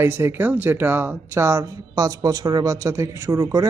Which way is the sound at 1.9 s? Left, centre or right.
Right.